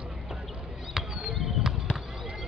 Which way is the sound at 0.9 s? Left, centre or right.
Centre.